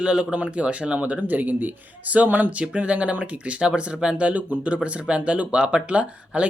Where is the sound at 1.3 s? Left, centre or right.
Right.